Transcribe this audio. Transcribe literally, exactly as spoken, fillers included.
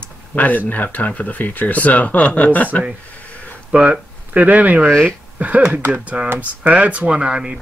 I didn't have time for the feature, so... We'll see. But at any rate, good times. That's one I need.